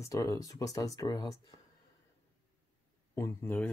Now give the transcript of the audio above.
Super Star Destroyer hast und eine